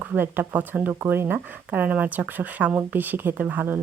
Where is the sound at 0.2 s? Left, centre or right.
Right.